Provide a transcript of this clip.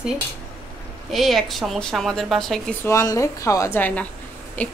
এই এক সমস্যা, আমাদের বাসায় কিছু আনলে খাওয়া যায় না।